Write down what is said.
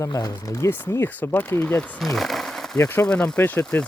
Замерзне. Є сніг, собаки їдять сніг. Якщо ви нам пишете.